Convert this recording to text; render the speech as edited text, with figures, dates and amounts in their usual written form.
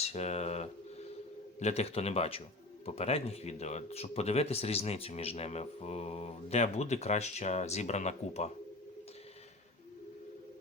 Для тих, хто не бачив попередніх відео, щоб подивитись різницю між ними, де буде краща зібрана купа.